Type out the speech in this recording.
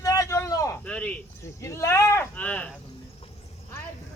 தான் சொல்லணும். சரி. இல்ல. ஆ.